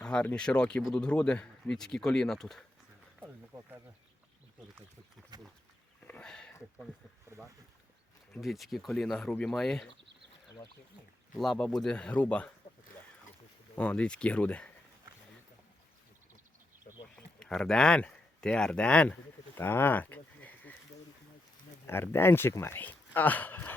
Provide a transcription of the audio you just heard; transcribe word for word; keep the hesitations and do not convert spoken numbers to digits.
Гарні широкі будуть груди, віцькі коліна тут. Віцькі коліна грубі має. Лаба буде груба. О, дивіться, які груди. Арден, ти Арден. Так. Арденчик малий. Ах.